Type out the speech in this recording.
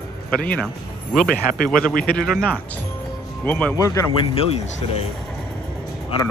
But, you know, we'll be happy whether we hit it or not. We're going to win millions today. I don't know.